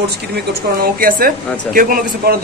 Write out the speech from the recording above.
Course, কৃমি course করানো ওকে আছে। আচ্ছা। কেউ কোনো কিছু করার।